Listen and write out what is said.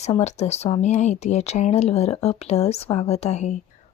समर्थ स्वामी आहेत या चॅनलवर आपलं स्वागत आहे.